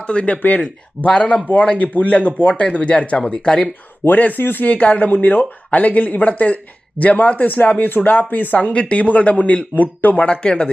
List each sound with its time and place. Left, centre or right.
0.0 s speech: left
4.0 s speech: left
4.6 s speech: left
8.5 s speech: left
9.7 s speech: left
10.2 s speech: left